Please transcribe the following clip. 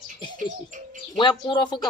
Moya pura fuka.